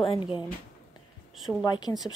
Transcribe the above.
Endgame. So like and subscribe.